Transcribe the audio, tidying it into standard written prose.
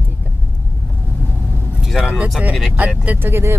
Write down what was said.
Ci saranno un sacco di vecchietti. Ha detto che deve